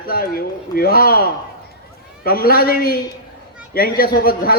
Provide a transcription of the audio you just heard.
विवाह कमलादेवी यांच्यासोबत झाला.